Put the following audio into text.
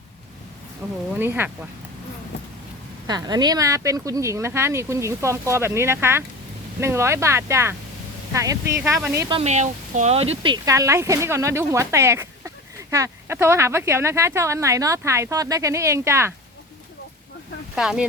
โอ้โห นี่หักว่ะ ค่ะอันนี้มาเป็นคุณหญิงนะคะ นี่คุณหญิงฟอร์มกอแบบนี้นะคะ100 บาทจ้ะ ค่ะ FC ครับวันนี้ป้าแมวขอยุติการไลฟ์แค่นี้ก่อนเนาะเดี๋ยวหัวแตก ค่ะก็โทรหาป้าเขียวนะคะชอบอันไหนเนาะถ่ายทอดได้แค่นี้เองจ้ะ ค่ะนี่